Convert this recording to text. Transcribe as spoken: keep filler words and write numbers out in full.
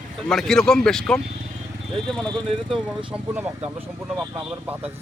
মানে কিরকম বেশ কম? এই যে মনে করেন, এটা তো মনে করেন সম্পূর্ণ মাপটা, আমরা সম্পূর্ণ মাপনা আমাদের বাত আছে।